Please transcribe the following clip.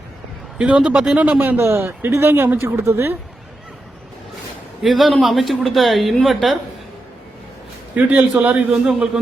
இது வந்து பார்த்தீங்கன்னா நம்ம இந்த இடிதாங்கி அமைச்சு கொடுத்தது. இதுதான் நம்ம அமைச்சு கொடுத்த inverter UTL solar. இது வந்து உங்களுக்கு.